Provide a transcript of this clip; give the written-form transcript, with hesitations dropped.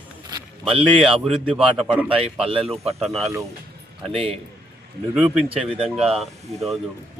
మళ్ళీ అభివృద్ధి బాట పడతాయి పల్లెలు పట్టణాలు అని నిరూపించే విధంగా ఈరోజు.